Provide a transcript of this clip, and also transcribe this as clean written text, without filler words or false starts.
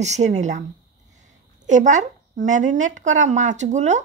মিশিয়ে নিলাম। এবার ম্যারিনেট করা মাছগুলো।